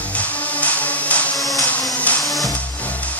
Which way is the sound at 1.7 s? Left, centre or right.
Centre.